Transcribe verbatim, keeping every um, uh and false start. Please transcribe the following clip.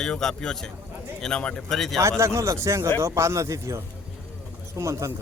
સહયોગ આપ્યો છે એના માટે ફરીથી આભાર પાંચ લાખનો માનું છું. લક્ષ્યાંક હતો, પાર નથી થયો. શું મંથન?